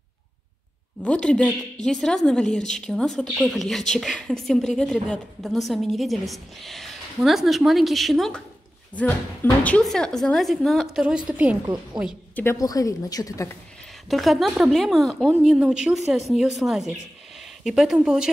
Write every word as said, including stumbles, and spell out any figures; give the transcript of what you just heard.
Вот, ребят, есть разные вольерчики. У нас вот такой вольерчик. Всем привет, ребят. Давно с вами не виделись. У нас наш маленький щенок за... научился залазить на вторую ступеньку. Ой, тебя плохо видно, что ты так? Только одна проблема, он не научился с нее слазить. И поэтому получается...